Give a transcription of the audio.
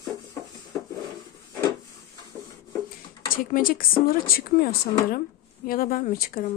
Çekmece kısımları çıkmıyor sanırım. Ya da ben mi çıkaramadım?